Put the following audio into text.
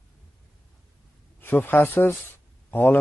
Shubhasiz.